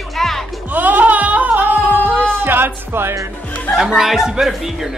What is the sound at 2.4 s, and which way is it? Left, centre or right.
Music, right.